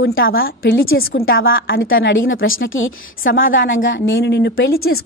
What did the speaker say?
ఉంటావా, పెళ్లి చేసుకుంటావా అని తను అడిగిన ప్రశ్నకి సమాధానంగా నేను నిన్ను పెళ్లి